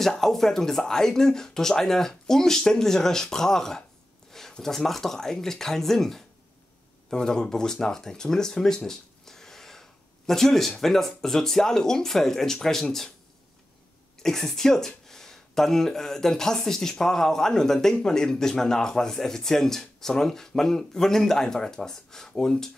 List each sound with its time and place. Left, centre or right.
0.0 s speech: centre
14.2 s speech: centre